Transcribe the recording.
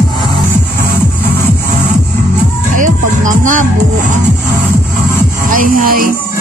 Ayaw pagnganga, buang. Ay, hay.